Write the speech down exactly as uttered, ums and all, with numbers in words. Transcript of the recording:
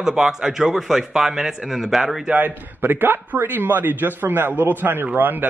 Of the box, I drove it for like five minutes and then the battery died, but it got pretty muddy just from that little tiny run that